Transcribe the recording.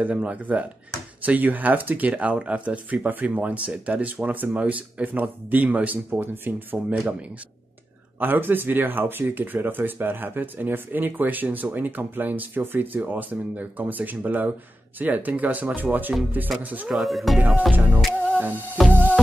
Them like that. So you have to get out of that 3x3 mindset. That is one of the most, if not the most important thing for Megaminx. I hope this video helps you get rid of those bad habits, and if you have any questions or any complaints, feel free to ask them in the comment section below. So yeah, thank you guys so much for watching. Please like and subscribe, it really helps the channel, and peace.